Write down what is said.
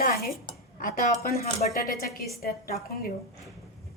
आहे. आता आपण हा बटाट्याचा किस त्यात टाकून घेऊ.